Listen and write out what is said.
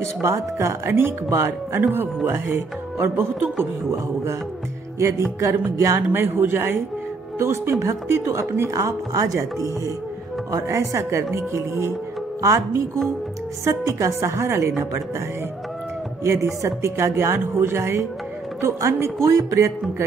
इस बात का अनेक बार अनुभव हुआ है और बहुतों को भी हुआ होगा। यदि कर्म ज्ञानमय हो जाए तो उसमें भक्ति तो अपने आप आ जाती है, और ऐसा करने के लिए आदमी को सत्य का सहारा लेना पड़ता है। यदि सत्य का ज्ञान हो जाए तो अन्य कोई प्रयत्न।